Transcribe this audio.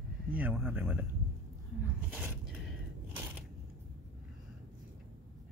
Yeah, what happened with it? I don't know.